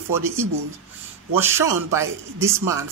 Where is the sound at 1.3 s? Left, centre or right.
Centre.